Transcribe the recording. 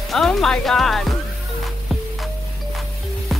Oh my God.